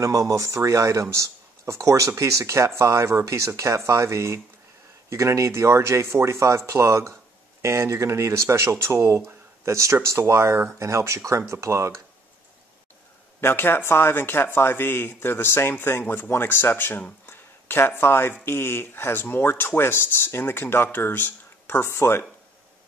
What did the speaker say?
Minimum of three items. Of course, a piece of Cat5 or a piece of Cat5e. You're going to need the RJ45 plug, and you're going to need a special tool that strips the wire and helps you crimp the plug. Now Cat5 and Cat5e, they're the same thing with one exception. Cat5e has more twists in the conductors per foot.